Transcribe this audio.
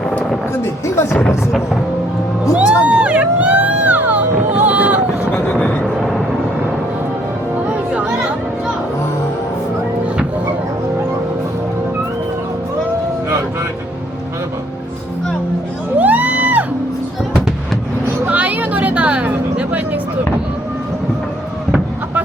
근데 해가 지날수록 벅찬이. 예뻐! 우와. 아, 이게 안 나? 야, 일단 이렇게 찾아봐. 아이유 노래다. Never Ending Story. 아빠.